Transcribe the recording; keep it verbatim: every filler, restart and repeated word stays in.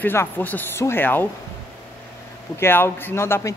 Fiz uma força surreal, porque é algo que não dá pra